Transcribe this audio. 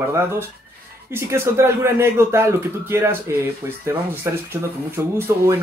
Guardados. Y si quieres contar alguna anécdota, lo que tú quieras, pues te vamos a estar escuchando con mucho gusto o en